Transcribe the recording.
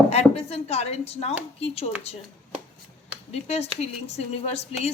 At present, current, now কি চলছে? Deepest feelings, universe, please.